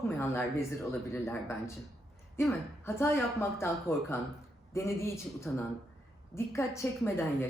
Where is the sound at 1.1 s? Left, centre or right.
Centre.